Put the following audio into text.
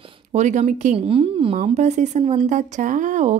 Origami king, மாம்பழ season வந்தாச்சா?